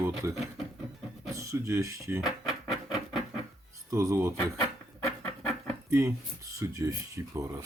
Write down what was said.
30, 100 zł i 30 po raz.